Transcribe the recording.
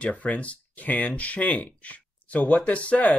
difference can change. So what this says